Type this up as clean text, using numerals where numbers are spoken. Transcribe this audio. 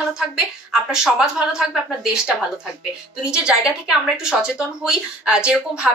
ভালো থাকবে, আপনার সমাজ ভালো থাকবে, আপনার দেশটা ভালো থাকবে। তো নিজের জায়গা থেকে আমরা একটু সচেতন হই, যেরকম ভাবে।